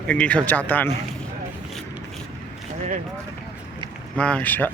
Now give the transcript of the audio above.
এগুলি সব চাতান। মাশা।